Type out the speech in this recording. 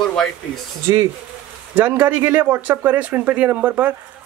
और white piece. जी, जानकारी के लिए व्हाट्सअप करें स्क्रीन पे दिए नंबर पर।